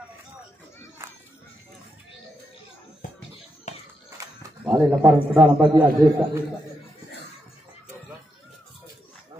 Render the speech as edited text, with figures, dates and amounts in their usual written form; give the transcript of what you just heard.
Balik lemparan ke dalam bagi AZK.